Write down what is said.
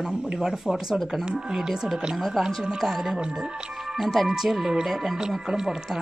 ഒരുപാട് ഫോട്ടോസ് എടുക്കണം, വീഡിയോസ് എടുക്കണം, നിങ്ങൾ കാണിച്ചിരുന്നൊക്കെ ആഗ്രഹമുണ്ട്. ഞാൻ തനിച്ചേ ഉള്ളൂ ഇവിടെ, രണ്ട് മക്കളും പുറത്താണ്.